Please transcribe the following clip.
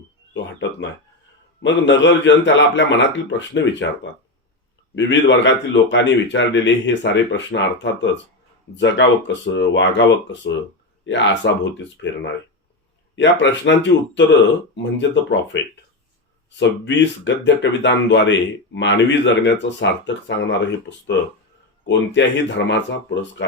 तो हटत नाही. मग नगरजन त्याला आपल्या मनातील प्रश्न विचारतात. विविध वर्गातील लोकांनी विचारलेले हे सारे प्रश्न अर्थातच जगावं कसं, वागावं कसं या आसाभोवतीच फिरणारे. या प्रश्नांची उत्तरं म्हणजे the prophet. 26 गद्य कवितांद्वारे मानवी जगण्याचं सार्थक सांगणारं हे पुस्तक कोणत्याही धर्माचा पुरस्कार.